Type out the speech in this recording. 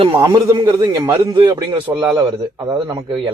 அமிர்தம்ங்கிறது இங்க மருந்து அப்படிங்கிற சொல்லால வருது. அதாவது நமக்கு